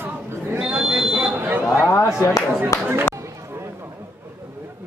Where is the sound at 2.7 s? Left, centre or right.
Left.